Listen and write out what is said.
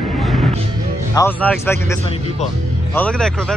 I was not expecting this many people. Oh, look at that Corvette.